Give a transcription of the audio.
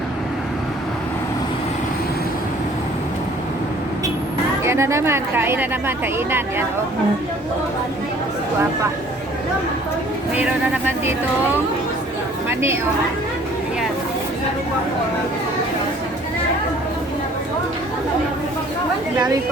Yan na naman, kain na naman, kainan. Yan, oh. Guwapa. Meron na naman dito mani, oh. Ayan. Ang daming.